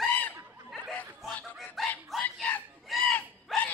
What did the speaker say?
It is good to be good, yes, yes.